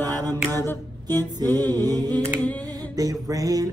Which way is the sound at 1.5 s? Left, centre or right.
Left.